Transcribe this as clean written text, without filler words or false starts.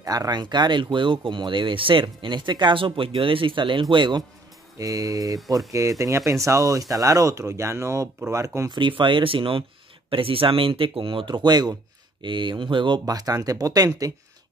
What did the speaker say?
Arrancar el juego como debe ser. En este caso, pues yo desinstalé el juego porque tenía pensado instalar otro, ya no probar con Free Fire, sino precisamente con otro juego, un juego bastante potente.